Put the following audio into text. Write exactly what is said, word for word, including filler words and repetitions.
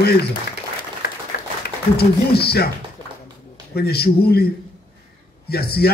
Weza kutuvusha kwenye shughuli ya siasa.